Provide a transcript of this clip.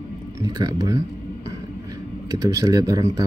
Ini Ka'bah. Kita bisa lihat orang.